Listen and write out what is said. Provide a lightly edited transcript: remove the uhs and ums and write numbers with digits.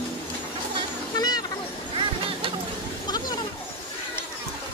มาม่ากับปลาหมึกอ๋อมาม่าเดี๋ยวให้พี่เขาเดินมา